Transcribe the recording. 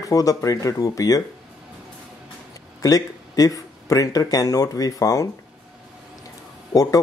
For the printer to appear. Click if printer cannot be found. Auto.